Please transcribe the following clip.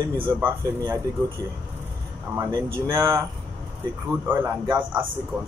Name is Obafemi Adegoke. I'm an engineer, a crude oil and gas asset.